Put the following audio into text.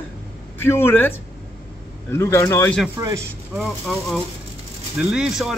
Pure red. And look how nice and fresh. Oh, oh, oh. The leaves are